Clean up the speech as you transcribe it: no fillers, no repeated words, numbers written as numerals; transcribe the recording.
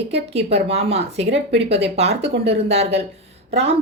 Wicket keeper மாமா cigarette பிடிப்பதை பார்த்து கொண்டிருந்தார்கள். ராம்.